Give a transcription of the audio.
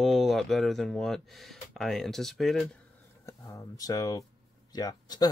Whole lot better than what I anticipated. So yeah.